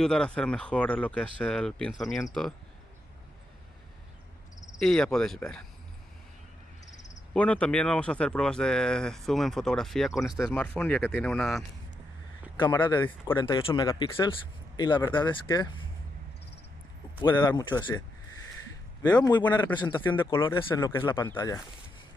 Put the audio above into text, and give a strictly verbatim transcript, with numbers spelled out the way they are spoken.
Ayudar a hacer mejor lo que es el pinzamiento. Y ya podéis ver. Bueno, también vamos a hacer pruebas de zoom en fotografía con este smartphone, ya que tiene una cámara de cuarenta y ocho megapíxeles y la verdad es que puede dar mucho de sí. Veo muy buena representación de colores en lo que es la pantalla.